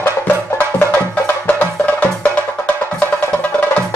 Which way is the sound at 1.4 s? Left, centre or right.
Left.